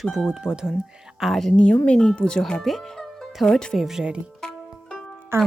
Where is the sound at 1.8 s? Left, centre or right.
Centre.